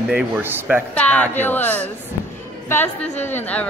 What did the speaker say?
They were spectacular. Fabulous. Best decision ever.